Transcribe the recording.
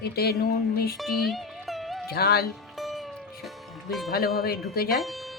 এতে নুন, মিষ্টি, ঝাল বেশ ভালোভাবে ঢুকে যায়।